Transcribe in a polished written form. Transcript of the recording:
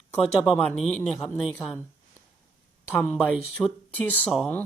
ก็จะประมาณนี้เนี่ยครับในการ ทำใบชุดที่